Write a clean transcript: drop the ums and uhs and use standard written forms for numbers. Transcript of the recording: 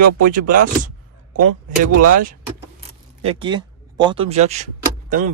O apoio de braço com regulagem. E aqui porta-objetos também.